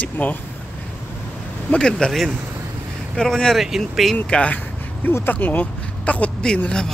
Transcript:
Mo, maganda rin. Pero kunyari, in pain ka, yung utak mo, takot din. Wala.